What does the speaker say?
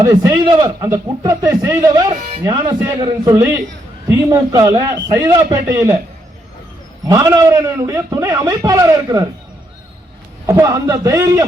அதை செய்தவர், அந்த குற்றத்தை செய்தவர் ஞானசேகரன் சொல்லி திமுக சைதாப்பேட்டையில மாணவரனுடைய துணை அமைப்பாளர் இருக்கிறார். அப்போ அந்த தைரியம்.